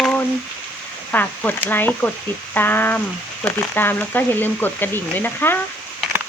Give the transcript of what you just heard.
น ฝากกดไลค์ กดติดตาม แล้วก็อย่าลืมกดกระดิ่งด้วยนะคะ